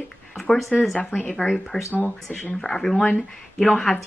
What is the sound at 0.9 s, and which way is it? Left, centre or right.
Speech, left.